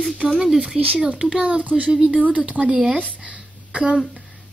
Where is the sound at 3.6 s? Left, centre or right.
Right.